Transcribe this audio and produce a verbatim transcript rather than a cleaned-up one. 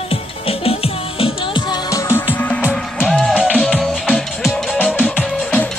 No sé, no sé.